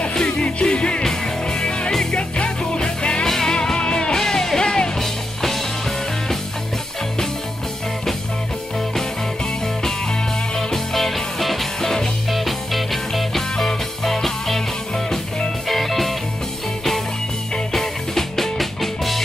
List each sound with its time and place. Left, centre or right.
0.1 s music: left
3.3 s music: centre
3.5 s music: left
10.5 s music: centre
12.3 s music: centre
15.7 s music: centre
17.7 s music: centre